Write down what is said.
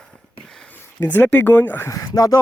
Więc lepiej go... No.